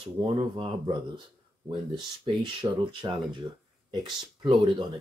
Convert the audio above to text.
One of our brothers when the Space Shuttle Challenger exploded on a